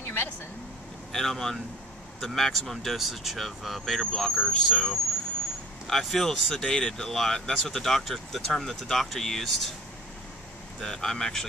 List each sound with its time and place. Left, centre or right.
0.0 s vehicle: left
1.1 s speech: centre
10.8 s speech: centre